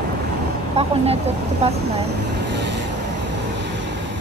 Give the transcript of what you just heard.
Pa konnen tout ti pas mwen.